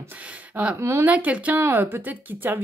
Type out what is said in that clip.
On a quelqu'un peut-être qui